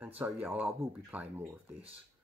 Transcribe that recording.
And so, yeah, I will be playing more of this.